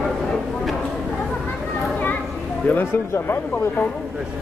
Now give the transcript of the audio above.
يلا نسوي جعبان بابا يطولون.